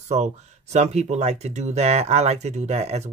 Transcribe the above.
So some people like to do that. I like to do that as